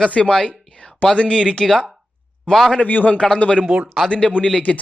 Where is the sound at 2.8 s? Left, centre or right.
Left.